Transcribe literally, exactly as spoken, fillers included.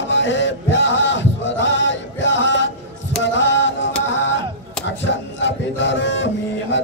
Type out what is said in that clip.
महेभ्यः स्वधाभ्यः स्वधा नमः. अक्षन्न पितरो.